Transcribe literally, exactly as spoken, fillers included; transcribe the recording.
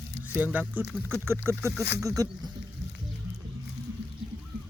เสียงดังกึดกึดกึดกึดกึดกึดกึดกึดกึด